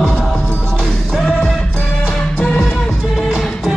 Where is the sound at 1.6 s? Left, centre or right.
Centre.